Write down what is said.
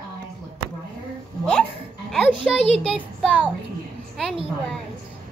Yes, I'll show you this boat anyway.